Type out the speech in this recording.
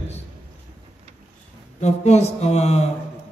And of course, our